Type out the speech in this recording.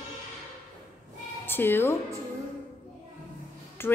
2, 3.